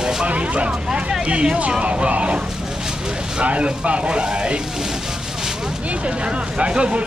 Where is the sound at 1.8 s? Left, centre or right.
Right.